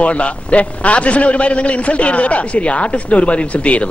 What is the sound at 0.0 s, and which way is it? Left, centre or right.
A man's voice, left.